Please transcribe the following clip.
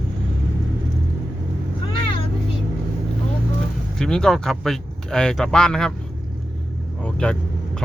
ข้างหน้าแล้วพี่ฟิล์ม คลิปนี้ก็ขับไปกลับบ้านนะครับ ออกจาก